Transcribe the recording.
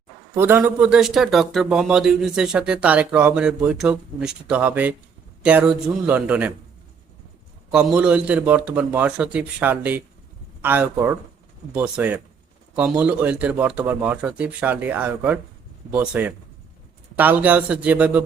প্রধান উপদেষ্টা ডক্টর মোহাম্মদ ইউনূসের সাথে তারেক রহমানের বৈঠক অনুষ্ঠিত হবে 13 জুন লন্ডনে। কমনওয়েলথের বর্তমান মহাসচিব শার্লি আয়কর বোসোয়ে। কমনওয়েলথের বর্তমান মহাসচিব শার্লি আয়কর বোসোয়ে। তালগাছ যেভাবে।